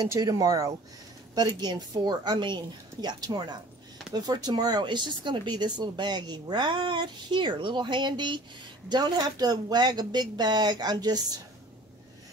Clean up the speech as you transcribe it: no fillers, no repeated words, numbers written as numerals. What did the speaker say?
Into tomorrow. But again, tomorrow night. But for tomorrow, it's just going to be this little baggie right here. Little handy. Don't have to wag a big bag. I'm just...